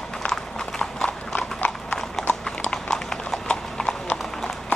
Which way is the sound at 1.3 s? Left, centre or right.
Left.